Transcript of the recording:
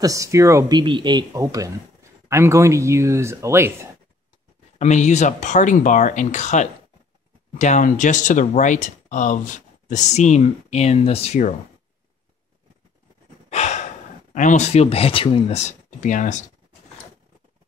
The Sphero BB-8 open, I'm going to use a lathe. I'm going to use a parting bar and cut down just to the right of the seam in the Sphero. I almost feel bad doing this, to be honest.